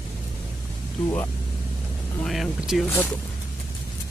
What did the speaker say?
Dua. Sama yang kecil satu.